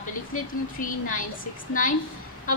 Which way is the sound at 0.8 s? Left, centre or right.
Left.